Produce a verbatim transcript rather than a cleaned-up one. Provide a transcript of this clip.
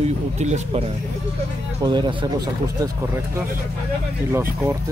Muy útiles para poder hacer los ajustes correctos y los cortes.